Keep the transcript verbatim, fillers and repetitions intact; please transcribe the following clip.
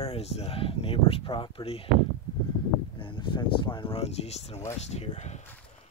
There is the neighbor's property, and the fence line runs east and west here.